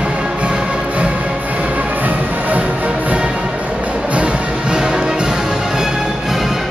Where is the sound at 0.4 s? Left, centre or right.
Right.